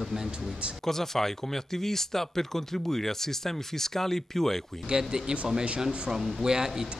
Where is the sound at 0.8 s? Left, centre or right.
Centre.